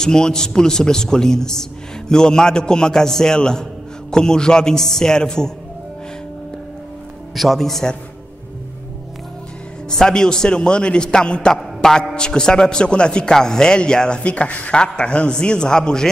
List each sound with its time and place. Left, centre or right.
0.0 s a man's voice: centre
7.3 s speech: centre
9.8 s a man's voice: centre